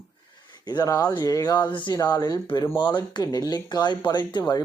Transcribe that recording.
இதனால் ஏகாதசி நாளில் பெருமாளுக்கு நெல்லிக்காய் படைத்து.